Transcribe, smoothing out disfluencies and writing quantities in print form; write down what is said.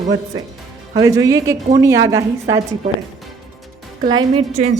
વધશે. હવે જોઈએ કે કોની આગાહી સાચી પડે. Climate change.